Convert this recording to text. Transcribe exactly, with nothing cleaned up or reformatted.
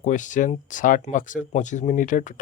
Question ষাট মার্কসের পঁচিশ মিনিটে।